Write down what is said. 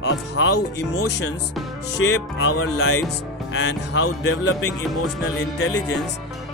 of how emotions shape our lives and how developing emotional intelligence